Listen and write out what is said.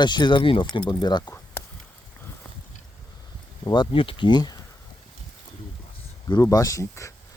Się zawinął w tym podbieraku. Ładniutki. Grubasik.